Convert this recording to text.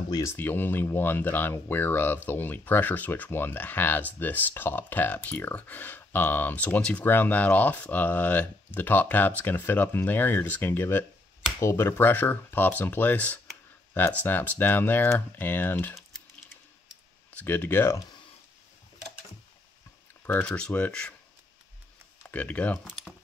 Is the only one that I'm aware of, the only pressure switch one that has this top tab here. So once you've ground that off, the top tab's going to fit up in there. You're just going to give it a little bit of pressure, pops in place. That snaps down there, and it's good to go. Pressure switch, good to go.